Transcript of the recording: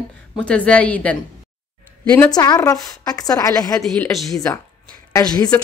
متزايدا. لنتعرف أكثر على هذه الأجهزة. أجهزة.